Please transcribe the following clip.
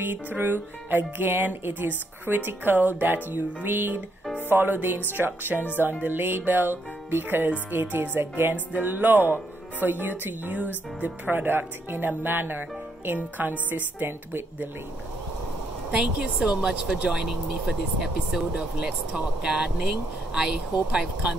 Read through. Again, it is critical that you read, follow the instructions on the label, because it is against the law for you to use the product in a manner inconsistent with the label. Thank you so much for joining me for this episode of Let's Talk Gardening. I hope I've